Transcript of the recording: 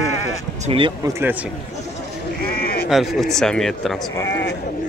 38 1900 درهم تبارك الله.